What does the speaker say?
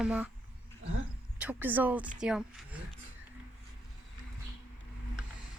Ama. Çok güzel oldu diyorum. Evet.